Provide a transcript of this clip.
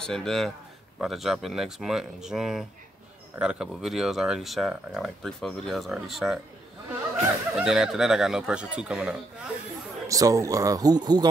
Done. About to drop it next month in June. I got a couple videos already shot. I got like 3-4 videos already shot. And then after that, I got No Pressure 2 coming out. So who